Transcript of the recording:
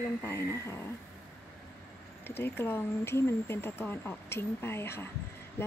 ลงไปนะคะ จะได้กรองที่มันเป็นตะกอนออกทิ้งไปค่ะแล้ว